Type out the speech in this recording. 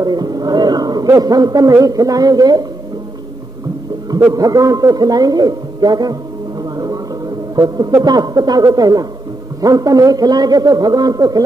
कि संत नहीं खिलाएंगे तो भगवान तो खिलाएंगे। क्या कहा? तो पिता को कहना, संत नहीं खिलाएंगे तो भगवान तो खिलाएंगे।